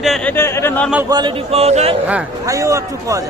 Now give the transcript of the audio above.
এটা normal quality পাওয়া যায়, হাইও একটু পাওয়া যায়।